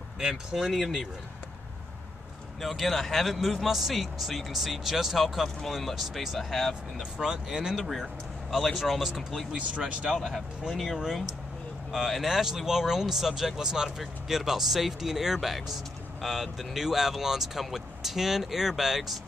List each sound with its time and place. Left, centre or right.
0.2 s speech: centre
2.6 s speech: centre
6.7 s speech: centre
10.7 s speech: centre